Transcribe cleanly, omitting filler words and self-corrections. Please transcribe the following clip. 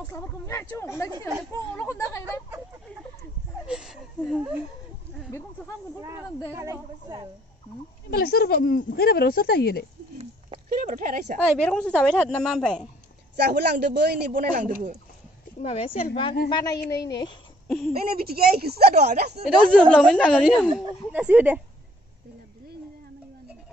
गस्लाफोरखौ होमबालाय सोरबा खैराबारियाव सोर थायोलाय? खैराबारियाव थाया रायसा। ओइ बे रखमसो जाबाय थादों नामा ओमफ्राय? जाहोलांदोबो इनै बनायलांदोबो। माबाया सेल्फा बानायो नै नै। ओइ नै बिथिखाया इखौसो जादों। बेथ' जोबलांबाय थांगोन। दासो दे।